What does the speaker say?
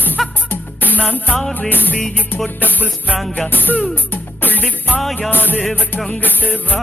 நான் தாரேண்டி இப்போ டபுள் ஸ்ட்ராங்கா, துள்ளி பாயாதே கங்கிட்டு.